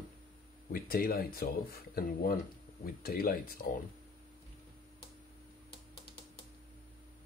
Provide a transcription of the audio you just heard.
With taillights off and one with taillights on.